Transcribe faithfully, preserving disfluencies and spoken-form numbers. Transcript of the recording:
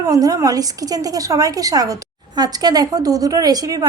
বন্ধুরা, Molly's kitchen থেকে সবাইকে স্বাগত। আজকে দেখো দু দুটো রেসিপি।